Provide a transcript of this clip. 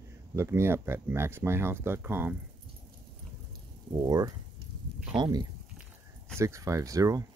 Look me up at maxmyhouse.com or call me 650.